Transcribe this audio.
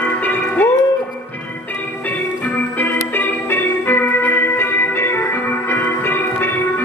Woo!